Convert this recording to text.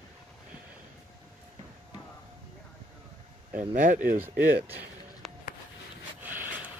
And that is it.